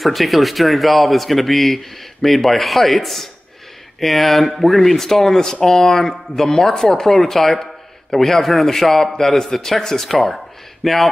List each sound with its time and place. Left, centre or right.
0.0 s speech: centre